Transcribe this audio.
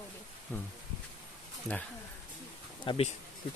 Dah. Habis. Situ.